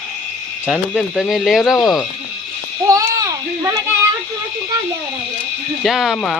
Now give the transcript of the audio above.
જાનુબેન, તમે લેવરાવો. હે, મને કઈ આવડતું નથી, કાં લેવડાવું? ક્યાં આમાં?